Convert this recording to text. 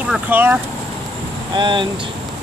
Older car, and